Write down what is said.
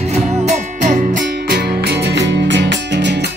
(no speech)